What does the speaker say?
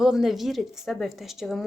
Головне вірить в себе і в те, що ви